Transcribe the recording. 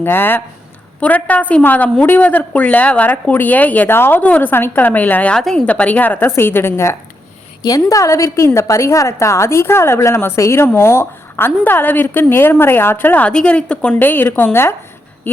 புரட்டாசி மாதம் முடிவதற்குள்ள வரக்கூடிய ஏதாவது ஒரு சனிக்கிழமையிலையாவது இந்த பரிகாரத்தை செய்திடுங்க. எந்த அளவிற்கு இந்த பரிகாரத்தை அதிக அளவில் நம்ம செய்கிறோமோ அந்த அளவிற்கு நேர்மறை ஆற்றல் அதிகரித்து கொண்டே இருக்குங்க.